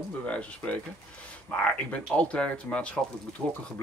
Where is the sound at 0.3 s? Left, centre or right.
Centre.